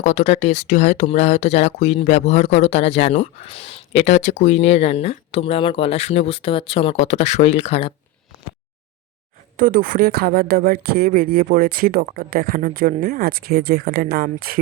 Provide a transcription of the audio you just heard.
কতটা টেস্টি হয় তোমরা হয়তো যারা কুইন ব্যবহার করো তারা জানো। এটা হচ্ছে কুইনের রান্না। তোমরা আমার গলা শুনে বুঝতে পারছো আমার কতটা শরীর খারাপ। তো দুপুরের খাবার দাবার খেয়ে বেরিয়ে পড়েছি ডক্টর দেখানোর জন্যে। আজকে যেখানে নাম ছিল।